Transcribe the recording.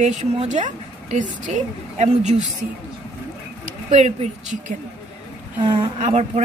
বেশ মজা, টেস্টি এবং juicy peri peri chicken. আবার পরে।